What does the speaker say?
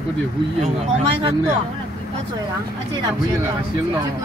不是飞鹰啊，哦，莫较大，较济人，啊，这男生。飞鹰啊，较省咯。